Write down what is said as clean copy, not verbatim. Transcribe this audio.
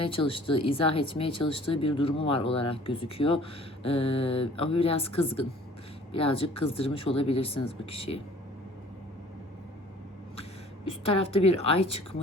Çalıştığı, izah etmeye çalıştığı bir durumu var olarak gözüküyor. Ama biraz kızgın. Birazcık kızdırmış olabilirsiniz bu kişiyi. Üst tarafta bir ay çıkmış.